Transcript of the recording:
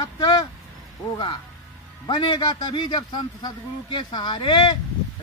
प्राप्त होगा। बनेगा तभी जब संत सदगुरु के सहारे।